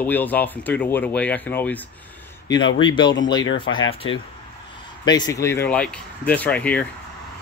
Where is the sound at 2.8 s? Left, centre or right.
Centre.